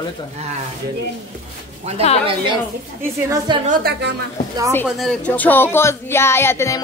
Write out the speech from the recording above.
Y si no se anota, cama, le vamos a poner el choco. Chocos, ya tenemos.